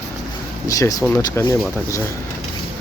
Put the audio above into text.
Dzisiaj słoneczka nie ma, także.